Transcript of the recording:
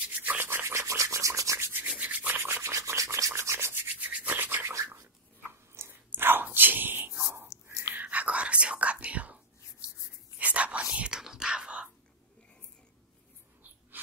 Prontinho. Agora o seu cabelo está bonito, não tá, vó?